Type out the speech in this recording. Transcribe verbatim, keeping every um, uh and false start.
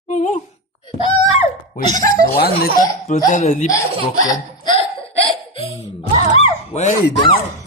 Wait, the one later later really broken. Hmm. Wait, the one.